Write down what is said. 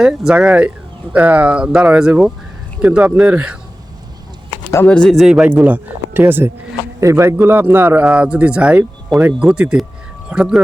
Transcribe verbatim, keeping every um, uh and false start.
জায়গায় দাঁড়া হয়ে যাব। কিন্তু আপনার আপনার যে যেই বাইকগুলা, ঠিক আছে, এই বাইকগুলো আপনার যদি যায় অনেক গতিতে হঠাৎ করে।